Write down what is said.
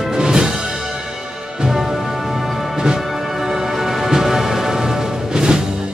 (no speech)